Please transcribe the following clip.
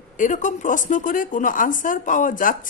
এরকম প্রশ্ন করে কোনো আনসার পাওয়া যাচ্ছে।